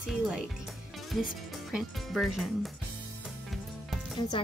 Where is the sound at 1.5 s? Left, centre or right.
Centre.